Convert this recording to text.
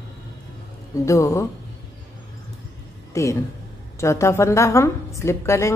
2 3। चौथा फंदा हम स्लिप करेंगे।